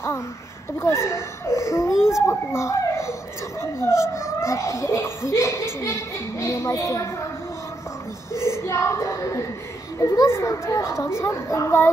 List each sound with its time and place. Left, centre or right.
0.7 s speech: left
2.0 s a child's voice: centre
2.2 s speech: left
8.3 s speech: left